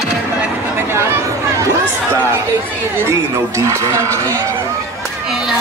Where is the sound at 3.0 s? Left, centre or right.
Right.